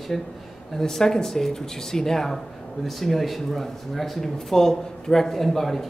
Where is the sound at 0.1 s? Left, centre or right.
Centre.